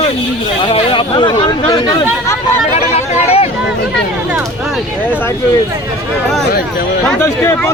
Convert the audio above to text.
50 কে।